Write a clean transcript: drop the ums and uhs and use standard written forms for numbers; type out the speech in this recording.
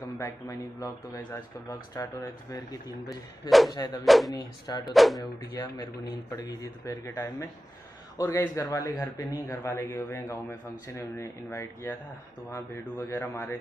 Welcome back to my new vlog. तो guys आज का व्लॉग स्टार्ट हो रहा है दोपहर के 3 बजे। वैसे शायद अभी भी नहीं स्टार्ट होता, मैं उठ गया, मेरे को नींद पड़ गई थी दोपहर के टाइम में। और गाइस घर वाले घर पे नहीं, घर वाले गए हुए हैं गांव में, फंक्शन है, उन्हें इनवाइट किया था, तो वहाँ भेड़ू वगैरह मारे।